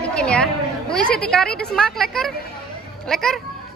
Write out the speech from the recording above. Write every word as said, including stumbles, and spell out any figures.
Bikin ya. Hoe is het die curry? De smaak lekker? Lekker?